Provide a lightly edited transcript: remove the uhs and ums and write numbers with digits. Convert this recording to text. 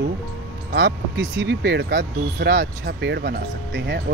आप किसी भी पेड़ का दूसरा अच्छा पेड़ बना सकते हैं।